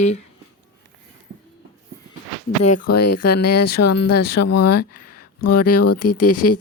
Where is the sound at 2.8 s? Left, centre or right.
Left.